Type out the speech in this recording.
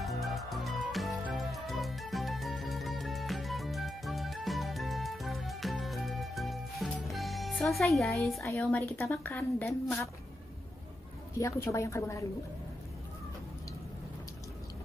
Selesai guys, ayo mari kita makan dan maaf. Jadi aku coba yang carbonara dulu.